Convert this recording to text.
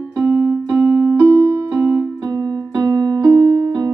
(no speech)